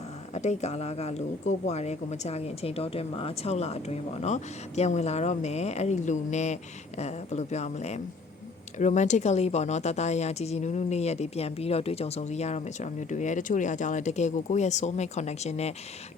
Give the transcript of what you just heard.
အတိတ်ကာလကလူကိုယ့်ဘဝထဲကိုမကြာခင်အချိန်တော်အတွင်းမှာ6လအတွင်းပေါ့နော်ပြန်ဝင်လာတော့မယ်အဲ့ဒီလူနဲ့ဘယ်လိုပြောရမလဲ romantically ပေါ့နော်တတရကြည်ကြည်နူးနူးနေရက်တွေပြန်ပြီးတော့တွေ့ကြုံဆုံစည်းရတော့မယ်ဆိုတော့မျိုးတွေ့တယ်တချို့တွေကကြောင့်လည်းတကယ်ကိုကိုယ့်ရဲ့ soulmate connection နဲ့။